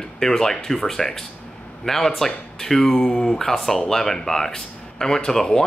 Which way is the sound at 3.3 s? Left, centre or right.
Centre.